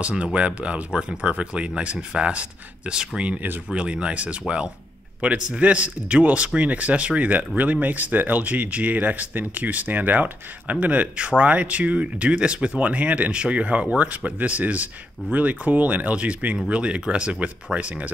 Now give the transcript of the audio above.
In the web, I was working perfectly, nice and fast. The screen is really nice as well. But it's this dual screen accessory that really makes the LG G8X ThinQ stand out. I'm going to try to do this with one hand and show you how it works, but this is really cool, and LG's being really aggressive with pricing as